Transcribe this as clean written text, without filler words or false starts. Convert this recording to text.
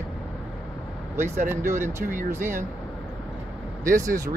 At least I didn't do it in 2 years in. This is